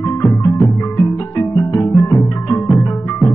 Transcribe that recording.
(no speech)